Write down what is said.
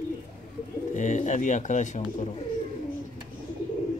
تے ایہدی اکھ دا شوق کرو۔